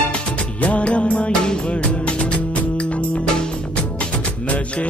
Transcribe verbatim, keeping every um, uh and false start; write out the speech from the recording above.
ಯಾರಮ್ಮ ಇವಳು ನಶೆ.